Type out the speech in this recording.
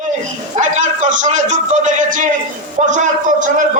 71 সালের যুদ্ধ দেখেছি, 75 সালের।